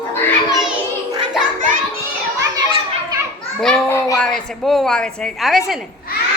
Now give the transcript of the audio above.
બહુ આવે છે, બહુ આવે છે, આવે છે ને?